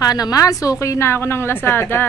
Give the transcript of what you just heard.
Naman, suki na ako ng Lazada.